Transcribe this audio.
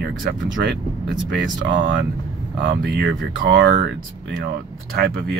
Your acceptance rate. It's based on the year of your car. It's, you know, the type of